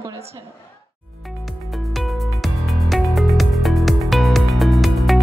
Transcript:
করেছেন।